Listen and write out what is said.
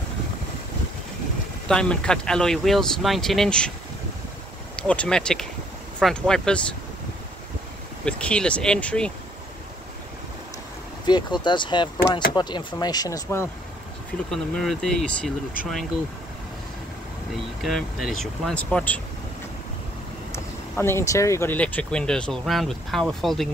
Diamond cut alloy wheels, 19-inch, automatic front wipers with keyless entry. Vehicle does have blind spot information as well. So if you look on the mirror there, you see a little triangle. There you go, that is your blind spot. On the interior, you've got electric windows all round with power folding